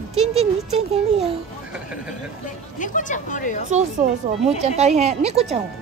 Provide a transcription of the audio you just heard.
全然にちゃんいるよ。猫ちゃんもおるよ。そうそうそう、むーちゃん大変。猫ちゃん。